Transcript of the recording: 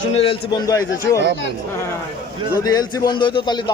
রসুনের এলসি বন্ধ হয়েছে, শিওর? যদি এলসি বন্ধ হইতো তাহলে।